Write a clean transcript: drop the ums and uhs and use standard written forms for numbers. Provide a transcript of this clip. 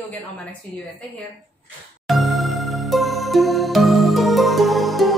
You again on my next video and take care.